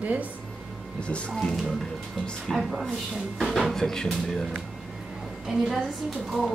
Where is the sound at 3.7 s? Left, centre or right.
Centre.